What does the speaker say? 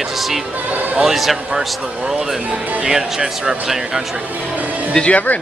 Get to see all these different parts of the world, and you get a chance to represent your country. Did you ever